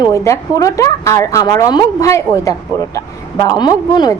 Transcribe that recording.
ওই দাগ পুরোটা, আর আমার অমুক ভাই ওই দাগ পুরোটা, বা অমুক বোন ওই।